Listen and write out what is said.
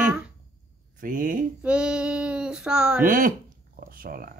Fi Fi sol. Kok sholat.